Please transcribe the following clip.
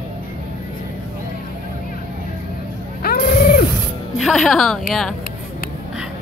Yeah.